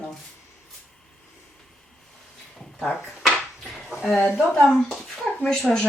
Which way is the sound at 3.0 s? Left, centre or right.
Centre.